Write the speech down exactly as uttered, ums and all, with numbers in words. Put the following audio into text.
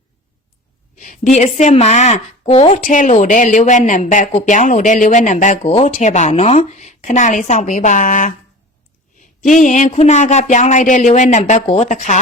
ဒီအဆင့်မှာကိုထည့်လိုတဲ့လျှို့ဝှက်နံပါတ်ကိုပြောင်းလိုတဲ့လျှို့ဝှက်နံပါတ်ကိုထည့်ပါနော်ခဏလေးစောင့်ပေးပါပြီးရင်ခုနကပြောင်းလိုက်တဲ့လျှို့ဝှက်နံပါတ်ကိုတစ်ခါ။